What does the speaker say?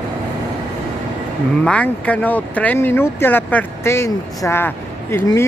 Mancano 3 minuti alla partenza. Il mio